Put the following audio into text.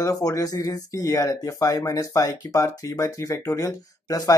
तो Fourier series की ये आ जाती है 5 - 5 की power 3/3 factorial plus 5।